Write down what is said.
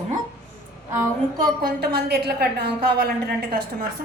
ఇంకో కొంతమంది ఎట్లా కావాలంటారంటే కస్టమర్స్.